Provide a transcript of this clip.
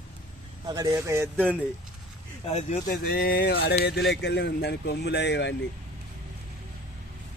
అక్కడ ఒక ఎద్దు ఉంది, అది చూస్తే సేమ్ అడవి ఎద్దు లెక్కలనే ఉంది, దాని కొమ్ములు ఇవన్నీ.